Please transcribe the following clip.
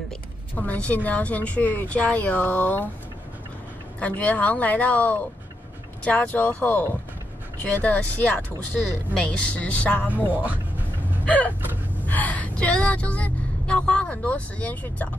我们现在要先去加油，感觉好像来到加州后，觉得西雅图是美食沙漠，觉得就是要花很多时间去找。